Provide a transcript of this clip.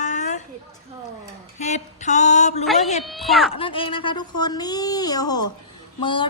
เห็ดถอบ เห็ดทอบหรือว่าเห็ดเผาะนั่นเองนะคะ ทุกคนนี่โอ้โหมือ